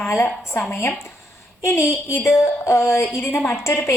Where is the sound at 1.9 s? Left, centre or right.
Left.